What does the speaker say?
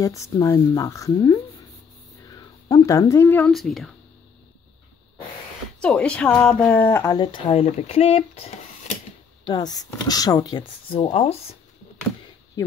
Jetzt mal machen und dann sehen wir uns wieder. So, ich habe alle Teile beklebt. Das schaut jetzt so aus. Hier